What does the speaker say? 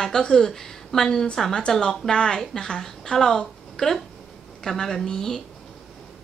ก็คือมันสามารถจะล็อกได้นะคะ ถ้าเรากรึบ กลับมาแบบนี้